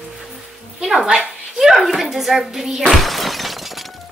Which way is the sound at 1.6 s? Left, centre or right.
Centre.